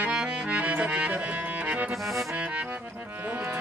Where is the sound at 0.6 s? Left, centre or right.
Right.